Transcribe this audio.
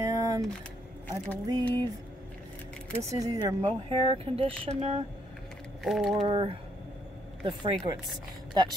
And I believe this is either mohair conditioner or the fragrance. That